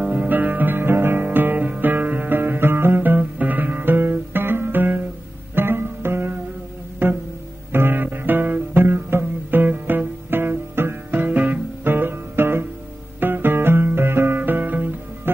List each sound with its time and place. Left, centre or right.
0.1 s music: right